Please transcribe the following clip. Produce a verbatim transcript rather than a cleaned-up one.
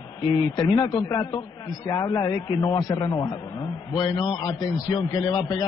Y termina el contrato y se habla de que no va a ser renovado, ¿no? Bueno, atención que le va a pegar.